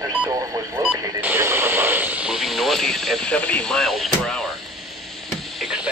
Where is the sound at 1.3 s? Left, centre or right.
Right.